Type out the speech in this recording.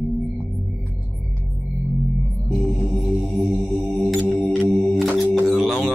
இதெல்லாம் உங்க.